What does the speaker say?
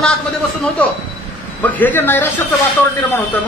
आतमध्ये बसून होतो. मग हे जे नैराश्याचं वातावरण निर्माण होतं.